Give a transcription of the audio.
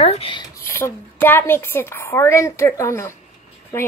So that makes it hard and oh no. My